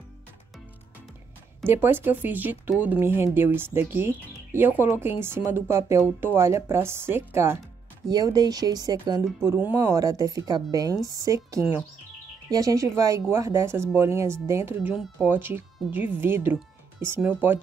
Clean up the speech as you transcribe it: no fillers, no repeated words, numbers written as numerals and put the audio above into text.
Depois que eu fiz de tudo, me rendeu isso daqui e eu coloquei em cima do papel toalha pra secar. E eu deixei secando por uma hora até ficar bem sequinho. E a gente vai guardar essas bolinhas dentro de um pote de vidro. Esse meu pote